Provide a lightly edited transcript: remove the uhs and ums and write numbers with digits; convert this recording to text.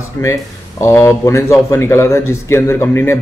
में bonanza offer निकाला था, जिसके अंदर कंपनी ने